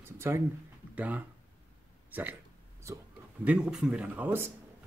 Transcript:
Zum Zeigen, da Sattel. So, und den rupfen wir dann raus.